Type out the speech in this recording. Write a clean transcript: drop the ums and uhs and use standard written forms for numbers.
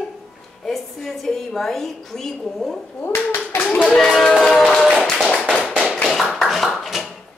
SJY920. 오, 축하드려요.